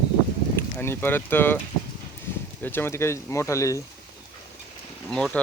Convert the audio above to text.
आणि परत याच्यामध्ये काही मोठाले मोठा.